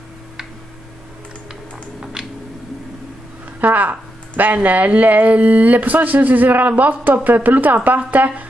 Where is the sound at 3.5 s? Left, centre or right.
Right.